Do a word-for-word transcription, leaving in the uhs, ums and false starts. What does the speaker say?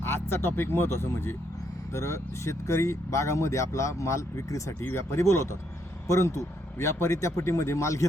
आजचा टॉपिक महत्त्वाचा म्हणजे तर शेतकरी बागामध्ये आपला माल विक्रीसाठी व्यापारी बोलवतात, परंतु व्यापारी त्या पटीमध्ये माल घेत.